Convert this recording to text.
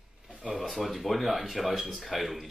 Aber was wollen die? Wollen ja eigentlich erreichen, dass Kaido.